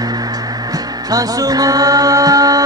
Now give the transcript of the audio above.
Thlan sungah.